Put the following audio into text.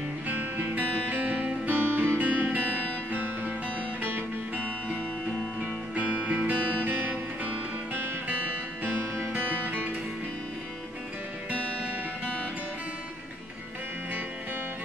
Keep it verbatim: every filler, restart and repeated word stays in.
(no speech)